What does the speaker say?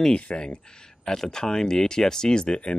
Anything at the time the ATF seized it and